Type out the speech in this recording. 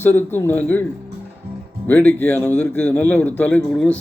நாங்கள் வேடிக்கையான, இதற்கு நல்ல ஒரு தலைப்பு கொடுக்கணும்.